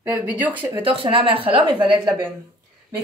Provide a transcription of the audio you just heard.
ובדיוק בתוך שנה מהחלום ייוולד לה בן.